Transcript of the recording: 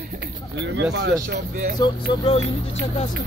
You remember the shop there? So bro, you need to check us.